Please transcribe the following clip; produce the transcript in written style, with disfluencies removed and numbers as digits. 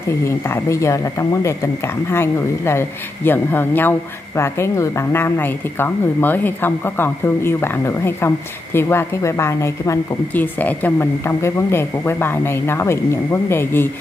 Thì hiện tại bây giờ là trong vấn đề tình cảm hai người là giận hờn nhau, và cái người bạn nam này thì có người mới hay không, có còn thương yêu bạn nữa hay không. Thì qua cái quẻ bài này Kim Anh cũng chia sẻ cho mình trong cái vấn đề của quẻ bài này nó bị những vấn đề gì.